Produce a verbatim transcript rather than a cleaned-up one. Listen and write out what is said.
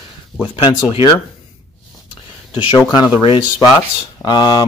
With pencil here to show kind of the raised spots. Um,